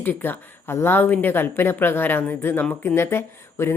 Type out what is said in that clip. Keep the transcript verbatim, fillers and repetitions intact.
അള്ളാഹുവിന്റെ കൽപ്പന പ്രകാരമാണ് ഇത് നമുക്ക് ഇന്നത്തെ ഒരു.